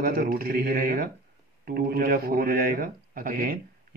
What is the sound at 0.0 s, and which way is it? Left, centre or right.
Speech, right.